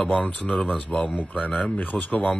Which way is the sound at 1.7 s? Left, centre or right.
Left.